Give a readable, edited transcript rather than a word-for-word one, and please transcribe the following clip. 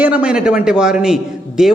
బలహీనమైనటువంటి వారిని.